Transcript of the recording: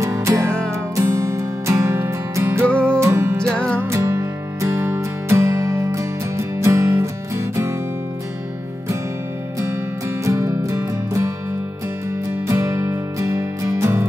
Down, go down.